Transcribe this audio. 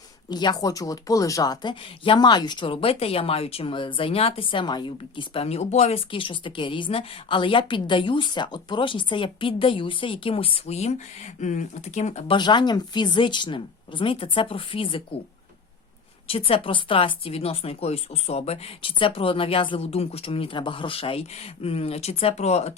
І я хочу от полежати, я маю що робити, я маю чим зайнятися, маю якісь певні обов'язки, щось таке різне, але я піддаюся, от порочність — це я піддаюся якимось своїм таким бажанням фізичним. Розумієте, це про фізику. Чи це про страсті відносно якоїсь особи, чи це про нав'язливу думку, що мені треба грошей, чи це про